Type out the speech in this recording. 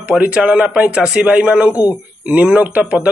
ପରିଚାଳନା ପାଇଁ ଚାଷୀ ଭାଇମାନଙ୍କୁ ନିମ୍ନୋକ୍ତ ପଦ।